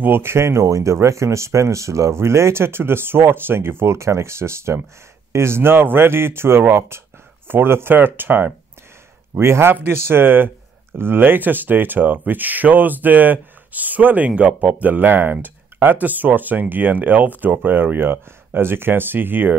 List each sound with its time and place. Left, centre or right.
0.0 s speech: right
9.3 s speech: right